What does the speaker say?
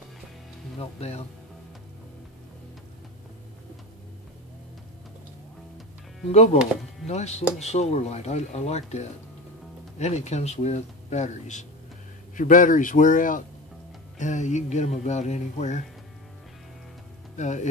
Melt down. GoBulb, nice little solar light. I like that. And it comes with batteries. If your batteries wear out, you can get them about anywhere.